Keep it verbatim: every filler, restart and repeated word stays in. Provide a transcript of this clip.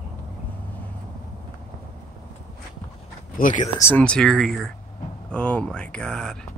Look at this interior. Oh my God.